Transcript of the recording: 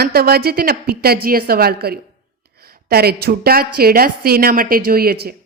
અવાજે તેના પિતાજીએ સવાલ કર્યો, તારે છૂટા છેડા શેના માટે જોઈએ છે?